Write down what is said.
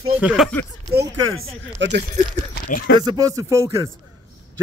Focus. Focus. They're supposed to focus.